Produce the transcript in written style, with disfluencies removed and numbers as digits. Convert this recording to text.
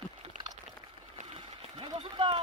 네, 좋습니다.